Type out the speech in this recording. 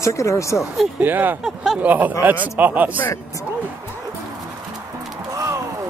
Took it herself. Yeah. Oh, that's awesome. Perfect. Whoa.